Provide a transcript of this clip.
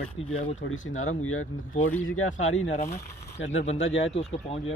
मिट्टी जो है वो थोड़ी सी नरम हुई है, थोड़ी सी क्या सारी नरम है कि अंदर बंदा जाए तो उसको पाँव जो है।